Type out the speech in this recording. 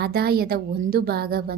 ಆದಾಯದ ಒಂದು ಭಾಗವನ್ನು.